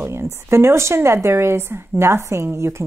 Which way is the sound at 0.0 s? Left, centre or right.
Right.